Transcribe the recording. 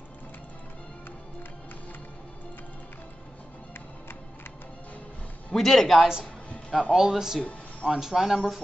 We did it, guys. Got all of the soup on try number 4.